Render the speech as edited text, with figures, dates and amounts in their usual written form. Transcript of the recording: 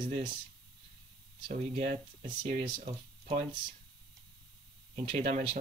Is this. So we get a series of points in three-dimensional.